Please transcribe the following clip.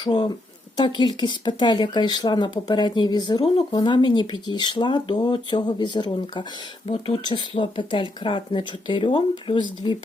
Що та кількість петель, яка йшла на попередній візерунок, вона мені підійшла до цього візерунка, бо тут число петель кратне 4, плюс 2.